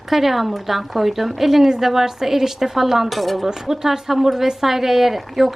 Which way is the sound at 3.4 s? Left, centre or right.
Centre.